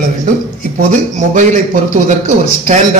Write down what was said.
வேண்டும். இப்போது மொபைலை பொருத்துவதற்கு ஒரு ஸ்டாண்ட்.